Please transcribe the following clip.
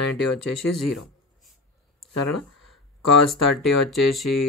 90 వచ్చేసి 0, సరేనా? కాస్ 30 వచ్చేసి.